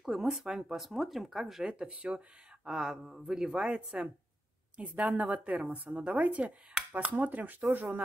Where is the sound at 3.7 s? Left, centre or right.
Right.